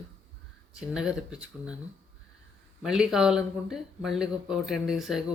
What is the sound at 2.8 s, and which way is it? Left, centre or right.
Speech, centre.